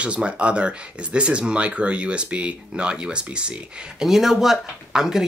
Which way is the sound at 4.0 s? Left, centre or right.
Centre.